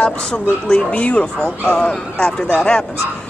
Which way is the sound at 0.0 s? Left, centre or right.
Centre.